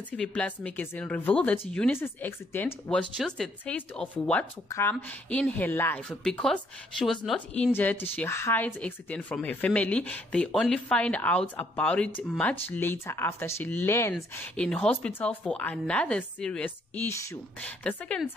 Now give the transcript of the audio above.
TV Plus magazine revealed that Eunice's accident was just a taste of what to come in her life. Because she was not injured, she hides accident from her family. They only find out about it much later after she lands in hospital for another serious issue. The second